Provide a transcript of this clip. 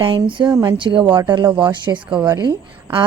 Times మంచిగా వాటర్లో wash చేసుకోవాలి. ఆ